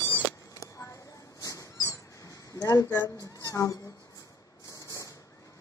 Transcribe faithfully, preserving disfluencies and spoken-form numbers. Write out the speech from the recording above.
डाल कर।